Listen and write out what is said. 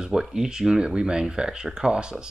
Is what each unit we manufacture costs us.